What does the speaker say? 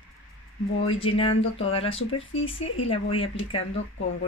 Voy llenando toda la superficie y la voy aplicando con